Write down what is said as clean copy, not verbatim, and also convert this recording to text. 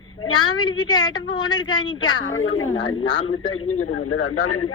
ഞാൻ വിളിച്ചിട്ട് ഏട്ടൻ ഫോൺ എടുക്കാഞ്ഞിട്ടാ. ഞാൻ വിളിച്ചാൽ ഇനിയും കിട്ടുന്നില്ല, രണ്ടാളും.